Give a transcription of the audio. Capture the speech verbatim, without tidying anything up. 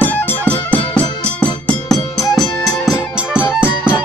(no speech)